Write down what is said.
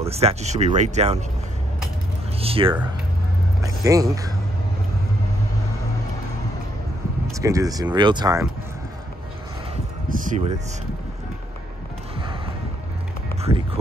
The statue should be right down here, I think. It's gonna do this in real time. See what it's pretty cool.